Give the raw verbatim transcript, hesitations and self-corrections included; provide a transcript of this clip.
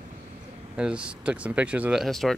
I just took some pictures of that historic.